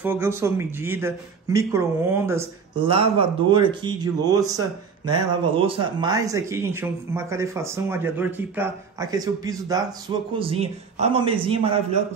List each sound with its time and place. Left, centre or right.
0.0 s a man's voice: centre